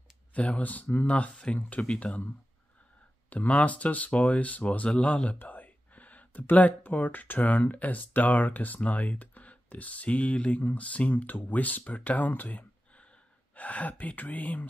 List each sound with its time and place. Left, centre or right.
0.3 s speech: left
3.3 s speech: left